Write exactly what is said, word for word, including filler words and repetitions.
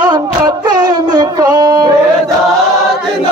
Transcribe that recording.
तक।